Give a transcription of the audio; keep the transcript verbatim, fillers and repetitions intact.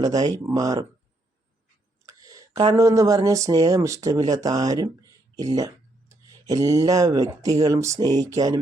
ഉള്ളതായി മാറും. കാരണമെന്ന് പറഞ്ഞാൽ സ്നേഹം ഇഷ്ടമില്ലാത്ത ആരും ഇല്ല. എല്ലാ വ്യക്തികളും സ്നേഹിക്കാനും.